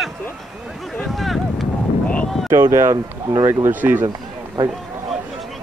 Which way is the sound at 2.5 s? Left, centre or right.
Right.